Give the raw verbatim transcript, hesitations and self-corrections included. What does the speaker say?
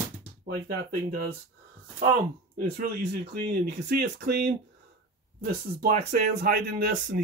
like that thing does. Um, it's really easy to clean, and you can see it's clean. This is black sands hiding this, and you